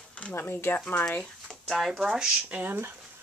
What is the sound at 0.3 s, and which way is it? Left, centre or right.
Speech, left.